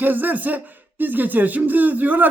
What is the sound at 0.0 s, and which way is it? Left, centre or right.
Speech, right.